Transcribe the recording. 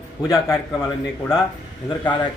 పూజా కార్యక్రమాలన్నీ కూడా ఇంద్రకాల.